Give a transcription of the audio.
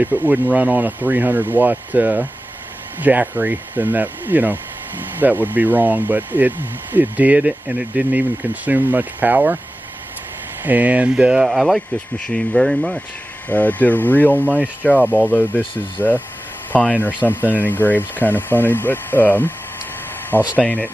If it wouldn't run on a 300 watt Jackery, then that, you know, that would be wrong, but it did, and it didn't even consume much power. And I like this machine very much. Did a real nice job, although this is pine or something and engraves kind of funny, but I'll stain it.